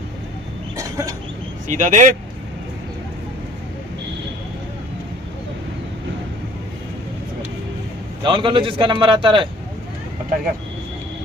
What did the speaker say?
सीधा देख, डाउन कर लो जिसका नंबर आता रहे।